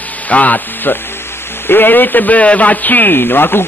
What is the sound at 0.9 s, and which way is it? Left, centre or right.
A man's voice, left.